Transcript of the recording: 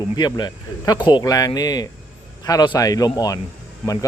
ลุมเพียบเลย ถ้าโขกแรงนี่ ถ้าเราใส่ลมอ่อนมันก็